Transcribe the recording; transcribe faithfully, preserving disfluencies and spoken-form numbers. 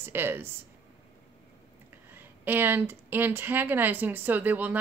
Is. And antagonizing so they will not.